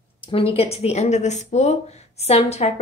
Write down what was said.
When you get to the end of the spool, some